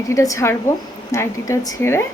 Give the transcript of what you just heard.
নাইটিটা ছাড়বো, নাইটিটা ছেড়ে।